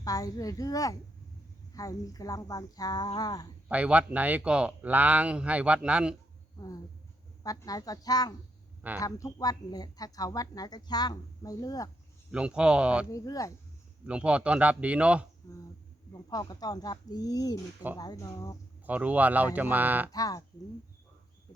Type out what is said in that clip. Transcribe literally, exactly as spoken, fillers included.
ไปเรื่อยๆให้มีกำลังวังชา ไปวัดไหนก็ล้างให้วัดนั้น เออวัดไหนก็ช่าง อ่า ทำทุกวัดเลยถ้าเขาวัดไหนก็ช่าง ไม่เลือก หลวงพ่อ ไปเรื่อย หลวงพ่อต้อนรับดีเนาะ ๆเออหลวงพ่อก็ต้อนรับดีไม่เป็นไรดอก พอรู้ว่าเราจะมา ถ้าถึง